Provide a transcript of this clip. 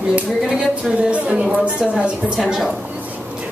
Maybe you're going to get through this and the world still has potential.